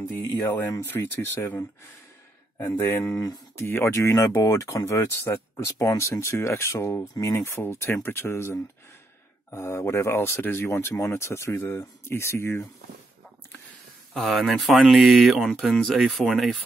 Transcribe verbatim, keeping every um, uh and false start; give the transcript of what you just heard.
The E L M three two seven. And then the Arduino board converts that response into actual meaningful temperatures and uh, whatever else it is you want to monitor through the E C U. Uh, and then finally on pins A four and A five,